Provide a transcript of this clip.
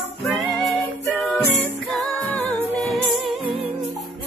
Breakthrough is coming.